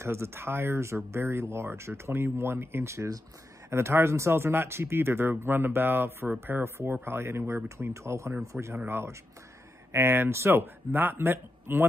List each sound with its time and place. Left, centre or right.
0.0 s a man's voice: right